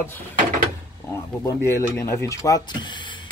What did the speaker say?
Vamos lá, vou bambear ele ali na 24.